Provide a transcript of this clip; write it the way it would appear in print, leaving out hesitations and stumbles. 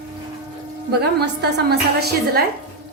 बघा, मस्त असा मसाला शिजलाय.